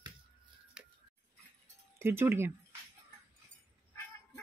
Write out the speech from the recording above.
തിരിച്ചു പിടിക്കാം.